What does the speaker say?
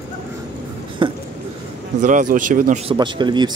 Зразу очевидно, що собачка львівська.